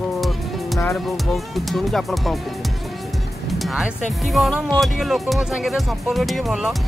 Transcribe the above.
ନାଁରେ ବହୁତ କିଛି ଶୁଣୁଛି, ଆପଣ କ'ଣ କହୁଛନ୍ତି ସେ ବିଷୟରେ? ନାଇଁ, ସେମିତି କ'ଣ, ମୋର ଟିକେ ଲୋକଙ୍କ ସାଙ୍ଗରେ ସମ୍ପର୍କ ଟିକେ ଭଲ।